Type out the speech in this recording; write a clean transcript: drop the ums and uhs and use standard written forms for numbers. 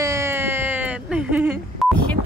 Gente,